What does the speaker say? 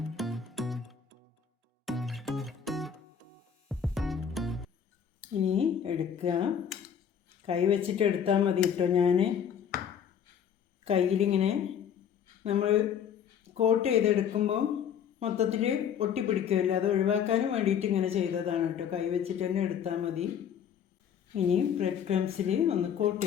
ഇനി എടുക്കുക. കൈ വെച്ചിട്ട് എടുത്താൽ മതി കേട്ടോ. ഞാൻ കയ്യിലിങ്ങനെ നമ്മൾ കോട്ട് ചെയ്തെടുക്കുമ്പോൾ മൊത്തത്തിൽ ഒട്ടിപ്പിടിക്കുമല്ലോ, അത് ഒഴിവാക്കാനും വേണ്ടിയിട്ട് ഇങ്ങനെ ചെയ്തതാണ് കേട്ടോ. കൈ വെച്ചിട്ട് തന്നെ എടുത്താൽ മതി. ഇനി ബ്രെഡ് ക്രംസിൽ ഒന്ന് കോട്ട്.